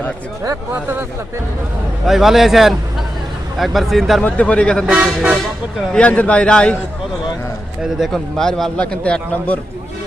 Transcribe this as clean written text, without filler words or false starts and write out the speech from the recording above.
ভাই ভালো আছেন? একবার চিন্তার মধ্যে পড়ে গেছেন দেখতেছি। কি আনছেন ভাই? রাই। এই যে দেখুন ভাইয়ের মালটা কিন্তু এক নম্বর।